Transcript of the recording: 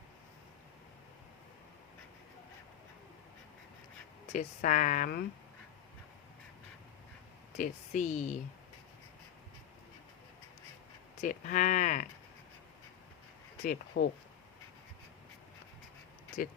73 74 75 76 7